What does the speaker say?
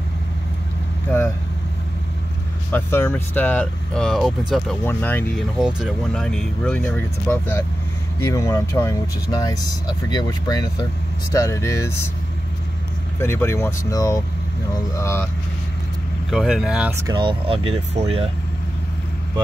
My thermostat opens up at 190 and holds it at 190. It really never gets above that, even when I'm towing, which is nice. I forget which brand of thermostat it is. If anybody wants to know, go ahead and ask, and I'll get it for you.